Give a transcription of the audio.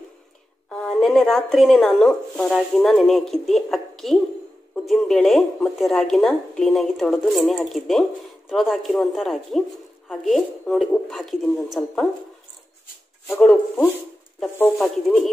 ನಿನ್ನೆ ರಾತ್ರಿನೇ ನಾನು ರಾಗಿನ ನೆನೆ ಹಾಕಿದ್ದೆ. ಅಕ್ಕಿ, ಉದ್ದಿನಬೇಳೆ ಮತ್ತು ರಾಗಿನ ಕ್ಲೀನಾಗಿ ತೊಳೆದು ನೆನೆ ಹಾಕಿದ್ದೆ. ತೊಳೆದು ಹಾಕಿರುವಂಥ ರಾಗಿ. ಹಾಗೆ ನೋಡಿ ಉಪ್ಪು ಹಾಕಿದ್ದೀನಿ ಒಂದು ಸ್ವಲ್ಪ, ಅಗಳು ಉಪ್ಪು, ದಪ್ಪ ಉಪ್ಪು ಹಾಕಿದ್ದೀನಿ.